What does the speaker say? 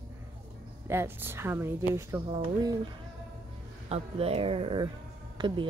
That's how many days till Halloween. Up there, or could be.